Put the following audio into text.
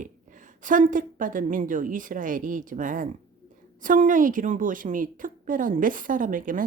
선택받은 민족 이스라엘이지만 성령의 기름 부으심이 특별한 몇 사람에게만.